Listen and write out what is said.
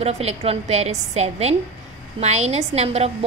Of electron pair is 7 minus number of